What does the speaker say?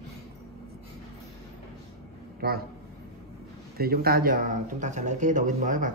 Rồi thì chúng ta giờ chúng ta sẽ lấy cái đầu in mới và.